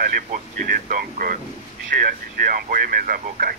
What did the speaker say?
Aller postuler, donc j'ai envoyé mes avocats.